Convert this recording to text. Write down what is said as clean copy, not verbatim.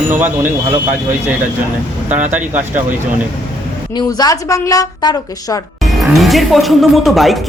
ধন্যবাদ, অনেক ভালো কাজ হয়েছে এটার জন্য, তাড়াতাড়ি কাজটা হয়েছে অনেক। নিউজ আজ বাংলা, তারকেশ্বর। নিজের পছন্দ মতো বাইক।